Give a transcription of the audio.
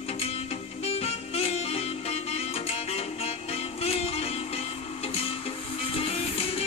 (no speech)